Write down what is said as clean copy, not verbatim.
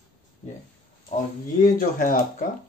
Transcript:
ये, और ये जो है आपका।